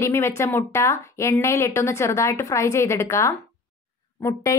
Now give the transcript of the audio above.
തിരുമ്മി വെച്ച മുട്ട എണ്ണയിലിട്ടൊന്ന് ചെറുതായിട്ട് ഫ്രൈ ചെയ്തെടുക്കാം. മുട്ട.